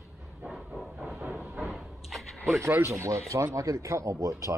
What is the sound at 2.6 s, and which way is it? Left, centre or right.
Speech, right.